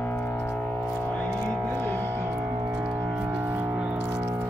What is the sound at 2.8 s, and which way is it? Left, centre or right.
Music, centre.